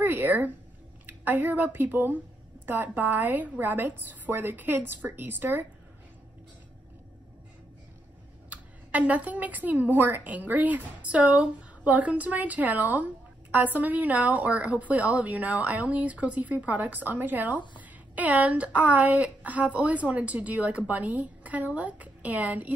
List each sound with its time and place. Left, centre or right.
0.0 s a woman's voice: right
8.5 s a woman's voice: centre